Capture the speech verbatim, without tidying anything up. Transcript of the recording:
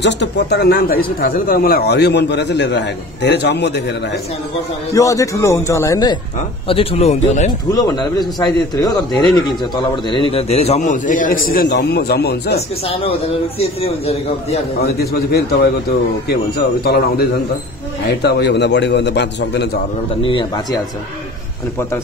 जस्तो पत्ताको नाम त यसको थाहा छैन, तर मलाई हरियो मन परेर चाहिँ लिएर राखेको, धेरै झम्मो देखेर राखेको। यो अझै ठुलो हुन्छ होला होइन? अझै ठुलो हुन्छ होला होइन? ठुलो भन्नाले पनि यसको साइज यत्रै हो, तर धेरै निक्लिन्छ, तलबाट धेरै निक्लेर धेरै झम्मो हुन्छ। एक एक सिजन झम्मो झम्मो हुन्छ। यसको सानो हुँदैन, त्यत्रै हुन्छ। अनि त्यसपछि फेरि तपाईँको त्यो के भन्छ, अब तलबाट आउँदैछ नि त हाइट त अब योभन्दा बढेको भने त बाँच्नु सक्दैन, झरेर त नि यहाँ बाँचिहाल्छ। अनि पत्ता।